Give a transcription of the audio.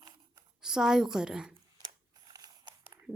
Sağ yukarı.